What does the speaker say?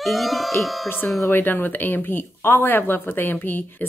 88% of the way done with AMP. All I have left with AMP is